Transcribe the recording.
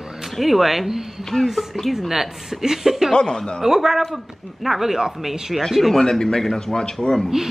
Anyway, he's nuts. Hold on though. And we're right off of, not really off of Main Street actually. She the one that be making us watch horror movies.